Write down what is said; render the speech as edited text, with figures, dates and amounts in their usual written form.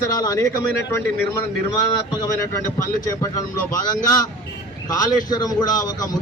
అనేకమైనటువంటి నిర్మాణాత్మకమైనటువంటి పనులు చేపట్టడంలో భాగంగా కాళేశ్వరం కూడా ఒక.